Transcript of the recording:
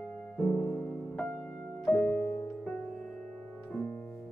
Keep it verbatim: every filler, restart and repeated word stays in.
(no speech)